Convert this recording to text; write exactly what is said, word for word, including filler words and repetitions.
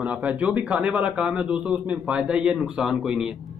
मुनाफा है। जो भी खाने वाला काम है दोस्तों, उसमें फ़ायदा ही है, नुकसान कोई नहीं है।